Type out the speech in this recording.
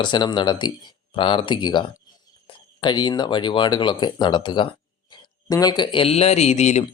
ദർശനം നടത്തി പ്രാർത്ഥിക്കുക. കഴിയുന്ന വഴിപാടുകളൊക്കെ നടത്തുക. നിങ്ങൾക്ക് എല്ലാ രീതിയിലും.